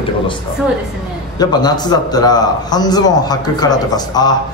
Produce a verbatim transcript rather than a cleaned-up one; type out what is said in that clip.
ってことですか？そうですね。やっぱ夏だったら半ズボン履くからとか。あ。